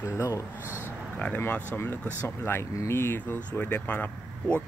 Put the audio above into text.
Gloves. 'Cause dem have some likkle something like needles weh deh pon a pork.